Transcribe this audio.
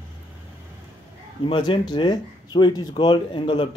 Emergent ray, so it is called angle of.